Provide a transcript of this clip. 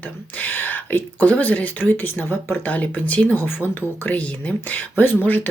І коли ви зареєструєтесь на веб-порталі Пенсійного фонду України, ви зможете